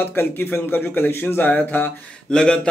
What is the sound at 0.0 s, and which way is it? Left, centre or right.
Speech, left.